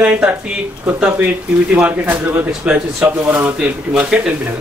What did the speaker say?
930 Kothapet PVT market, Hyderabad. Next branch shop number 1 LPT market, LB Nagar.